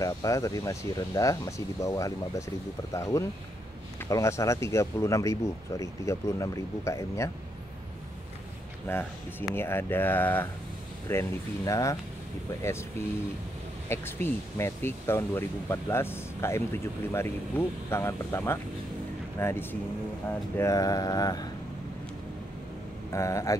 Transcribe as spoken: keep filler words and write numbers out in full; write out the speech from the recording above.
Berapa, tapi masih rendah, masih di bawah lima belas ribu per tahun. Kalau nggak salah tiga puluh enam ribu, sorry, tiga puluh enam ribu K M-nya. Nah, di sini ada Grand Livina tipe S V X V Matic tahun dua ribu empat belas, K M tujuh puluh lima ribu, tangan pertama. Nah, di sini ada uh,